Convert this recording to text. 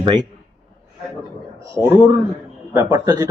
ভাই? হরর ব্যাপারটা যেটা।